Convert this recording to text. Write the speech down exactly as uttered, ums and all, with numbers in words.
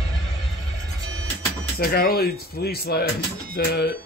So I got all these police lights, the.